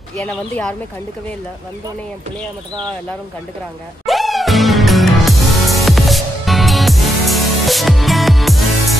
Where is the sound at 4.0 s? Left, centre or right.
Centre.